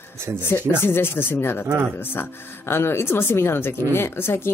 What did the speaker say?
潜在意識な。潜在意識のセミナーだったんだけどさ、いつもセミナーの時にね、最近。